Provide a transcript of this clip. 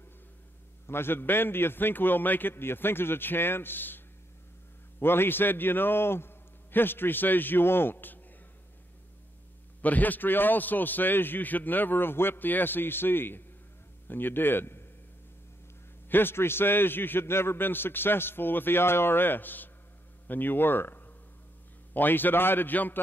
And I said, Ben, do you think we'll make it? Do you think there's a chance? Well, he said, you know, history says you won't. But history also says you should never have whipped the SEC, and you did. History says you should never have been successful with the IRS, and you were. Well, he said, I'd have jumped